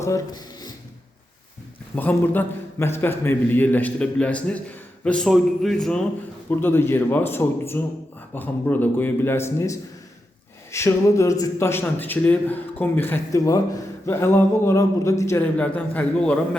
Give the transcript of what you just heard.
Baxır. Baxın, buradan mətbəx mebeli yerləşdirə bilərsiniz və soyuducu üçün burada da yer var. Soyuducu baxın burada qoya bilərsiniz. İşıqlıdır, cütdaşla tikilib, kombi xətti var və əlavə olaraq burada digər evlərdən fərqli olaraq.